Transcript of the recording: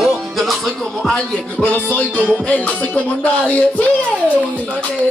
Yo no soy como alguien, o no soy como él, no soy como nadie. ¡Sigue!